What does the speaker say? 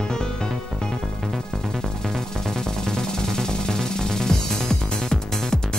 (no speech)